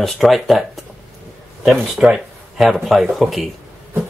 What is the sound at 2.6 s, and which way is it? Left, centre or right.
Speech, centre.